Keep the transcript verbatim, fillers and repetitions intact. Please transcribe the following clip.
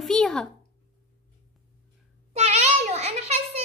فيها. تعالوا، أنا حاسة.